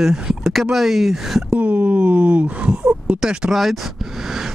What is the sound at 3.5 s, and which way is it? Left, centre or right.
Speech, centre.